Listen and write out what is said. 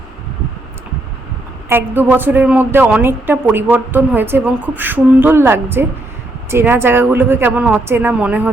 1-2 বছরের মধ্যে অনেকটা পরিবর্তন হয়েছে এবং খুব সুন্দর লাগছে। চেনা জায়গাগুলোকে কেমন অচেনা মনে।